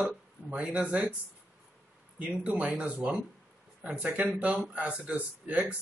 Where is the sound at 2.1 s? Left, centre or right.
Centre.